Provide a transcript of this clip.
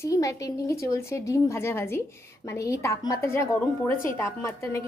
ডিম ট্রেন্ডিংয়ে চলছে ডিম ভাজাভাজি, মানে এই তাপমাত্রা যা গরম পড়েছে এই তাপমাত্রা নাকি।